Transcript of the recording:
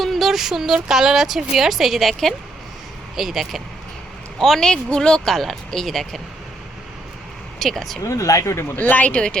সুন্দর সুন্দর কালার আছে ভিউয়ার্স। এই যে দেখেন, এই যে দেখেন অনেকগুলো কালার, এই যে দেখেন, ঠিক আছে, লাইট ওয়েটের মধ্যে, লাইট ওয়েটের।